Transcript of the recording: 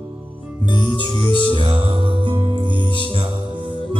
你去想一想。